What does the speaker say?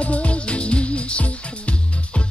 Others.